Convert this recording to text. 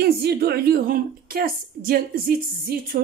نزيدو عليهم كاس ديال زيت الزيتون.